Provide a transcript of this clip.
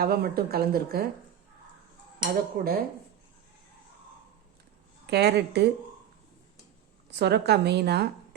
ரவை மட்டும் கலந்துருக்கு. அதை கூட கேரட்டு, சொரக்காய் மெயினாக.